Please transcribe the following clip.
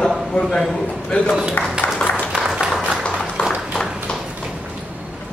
కోరుతాను. Welcome.